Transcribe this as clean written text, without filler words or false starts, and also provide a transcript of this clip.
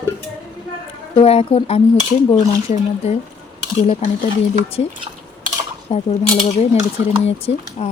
তো এখন আমি হচ্ছে গরুর মাংসের মধ্যে ঝোলের পানিটা দিয়ে দিচ্ছি। তারপর ভালোভাবে নেড়ে ছেড়ে নিয়েছি।